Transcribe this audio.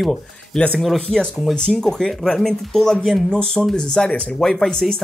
Y las tecnologías como el 5G realmente todavía no son necesarias. El Wi-Fi 6